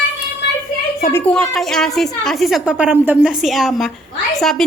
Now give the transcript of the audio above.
Sabi ko nga kay Asis, Asis, nagpaparamdam na si Ama. Sabi